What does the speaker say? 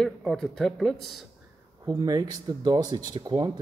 Here are the tablets who makes the dosage, the quantity.